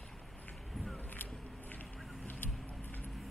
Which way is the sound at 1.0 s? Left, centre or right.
Left.